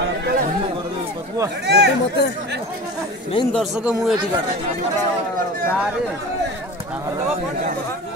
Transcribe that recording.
ମତେ ମେନ୍ ଦର୍ଶକ ମୁଁ ଏଠିକାର।